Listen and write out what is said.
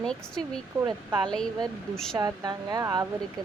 Next வீக்கோட தலைவர் துஷார் தாங்க. அவருக்கு.